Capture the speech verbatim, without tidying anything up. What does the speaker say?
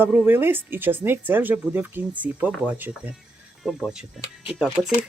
Лавровий лист і часник — це вже буде в кінці. Побачите. Побачите. І так, оцих.